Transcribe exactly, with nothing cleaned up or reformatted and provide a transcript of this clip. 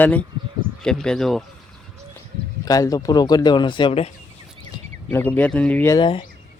નહીં, કેમ કે જો કાલ તો પૂરો કરી દેવાનો છે આપણે, એટલે કે બે ત્રણ દિવસ જાય.